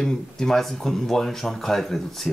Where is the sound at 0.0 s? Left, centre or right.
Centre.